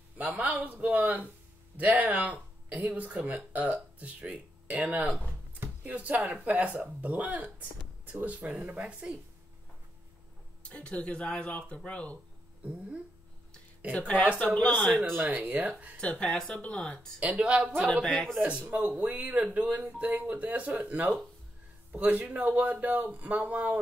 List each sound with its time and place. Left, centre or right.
0.2 s speech: centre
10.6 s speech: centre
13.9 s speech: left
14.9 s speech: centre
15.1 s speech: right
16.0 s speech: centre
17.2 s a man's voice: centre